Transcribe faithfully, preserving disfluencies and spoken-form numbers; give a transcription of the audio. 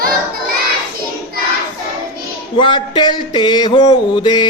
वाटेल ते होऊ दे.